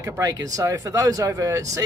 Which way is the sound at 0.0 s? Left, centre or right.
Right.